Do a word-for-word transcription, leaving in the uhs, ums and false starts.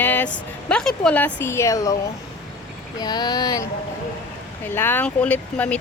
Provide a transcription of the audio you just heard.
Yes. Bakit wala si yellow? Yan. Kailangan ko ulit mamit.